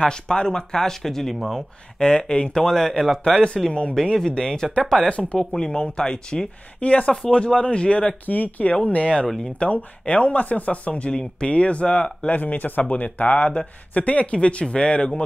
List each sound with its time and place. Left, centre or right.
0.0 s speech: centre
2.2 s speech: left; by 3.4 s centre
3.5 s speech: centre
6.8 s speech: left
8.3 s speech: left
12.3 s speech: left